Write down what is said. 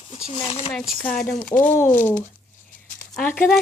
İçinden hemen çıkardım. Oo. Arkadaşlar.